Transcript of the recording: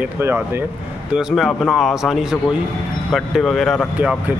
खेत पर जाते हैं तो इसमें अपना आसानी से कोई कट्टे वगैरह रख के आप खेत।